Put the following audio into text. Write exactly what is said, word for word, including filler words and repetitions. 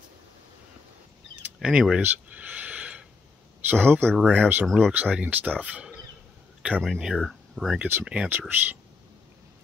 Anyways, so hopefully we're gonna have some real exciting stuff coming here. We're gonna get some answers.